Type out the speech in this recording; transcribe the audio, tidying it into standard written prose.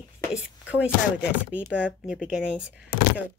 It's coincide with this rebirth, new beginnings. So.